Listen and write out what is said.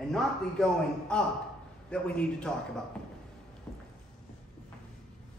And not the going up that we need to talk about.